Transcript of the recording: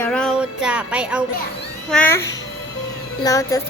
ดี๋ยวเราจะไปเอา มา เราจะ